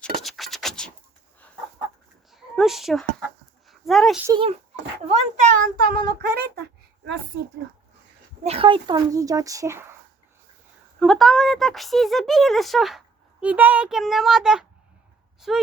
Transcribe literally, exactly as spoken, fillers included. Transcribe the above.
Чик-чик-чик-чик. Ну що, зараз ще їм вон те, вон там воно корита насиплю. Нехай там їдять ще. Бо там вони так всі забігли, що і деяким нема де.